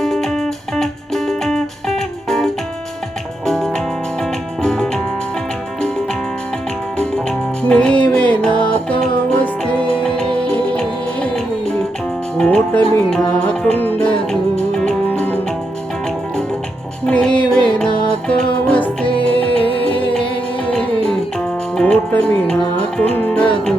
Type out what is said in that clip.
నీవే నాతో వస్తే ఓటమి నాకుండదు. నీవే నాతో వస్తే ఓటమి నాకుండదు.